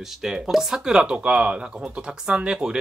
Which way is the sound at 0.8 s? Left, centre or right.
Centre.